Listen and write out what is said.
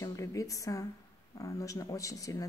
Чем влюбиться, нужно очень сильно.